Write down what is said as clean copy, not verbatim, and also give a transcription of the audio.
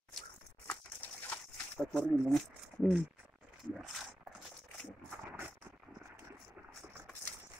Está corriendo, ¿no? Ya.